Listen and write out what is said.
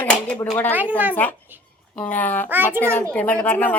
ಹಂಗೆ ಬಿಡುಗಡೆ ಅನ್ಸ. ಮತ್ತೆ ನಾನು ಪೇಮೆಂಟ್ ಬರ್ನ.